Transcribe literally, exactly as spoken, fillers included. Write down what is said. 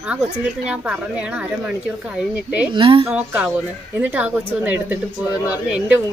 ആ കൊച്ചിന്റെ അടുത്ത് ഞാൻ പറഞ്ഞാണ് അരമണിക്കൂർ കഴിഞ്ഞിട്ടേ നോക്കാവൂന്ന്. എന്നിട്ട് ആ കൊച്ചു വന്ന് എടുത്തിട്ട് പോയെന്ന് പറഞ്ഞ് എന്റെ.